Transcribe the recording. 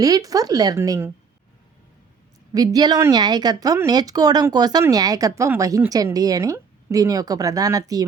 Lead for learning. విద్యలో నాయకత్వం, నేర్చుకోవడం కోసం నాయకత్వం వహించండి అని దీని యొక్క ప్రధాన థీమ్.